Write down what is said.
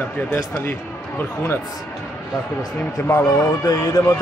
Na pijedestal i vrhunac. Tako da snimite malo ovde i idemo.